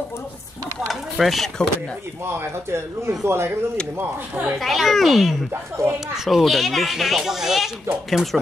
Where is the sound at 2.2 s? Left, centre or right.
Right.